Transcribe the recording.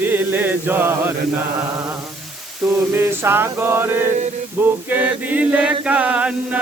দিলে ঝর্ণা, তুমি সাগরের বুকে দিলে কান্না।